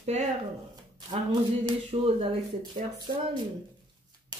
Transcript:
Faire arranger des choses avec cette personne.